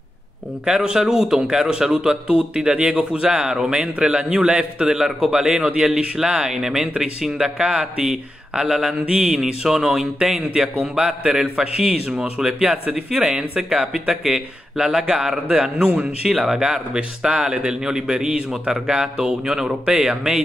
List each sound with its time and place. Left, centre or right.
0.7 s a man's voice: centre
4.9 s a man's voice: centre
14.9 s a man's voice: right